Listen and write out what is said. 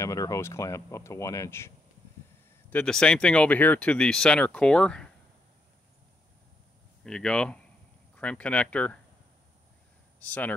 Diameter hose clamp up to 1 inch. Did the same thing over here to the center core. There you go. Crimp connector, center.